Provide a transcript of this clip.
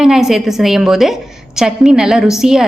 வெங்காயம் சேர்த்து செய்யும்போது சட்னி நல்லா ருசியாக